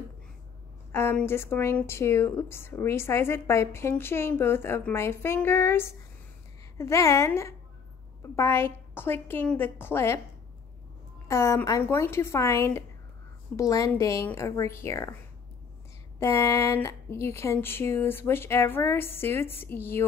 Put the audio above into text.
I'm just going to resize it by pinching both of my fingers. Then by clicking the clip, I'm going to find blending over here. Then you can choose whichever suits your.